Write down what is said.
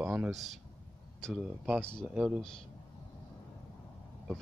Honors to the apostles and elders of